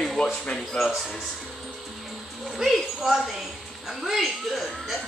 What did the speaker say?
Watch many verses. Really funny and really good. That's